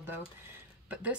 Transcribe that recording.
Though. But this